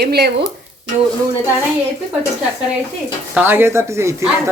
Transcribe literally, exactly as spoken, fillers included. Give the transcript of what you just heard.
ఏం లేవు, నువ్వు నూనె తానే వేసి కొంచెం చక్కెర వేసి తాగేటట్టు చెయ్యి, తినేటట్టు.